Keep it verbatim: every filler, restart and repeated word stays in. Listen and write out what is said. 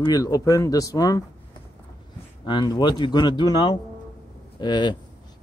We will open this one, and what we're gonna do now, uh,